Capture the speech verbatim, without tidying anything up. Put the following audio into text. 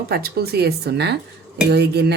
పచ్చిపులుసు చేస్తున్నా. ఇగో ఈ గిన్నె.